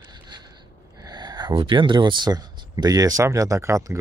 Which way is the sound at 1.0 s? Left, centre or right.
Centre.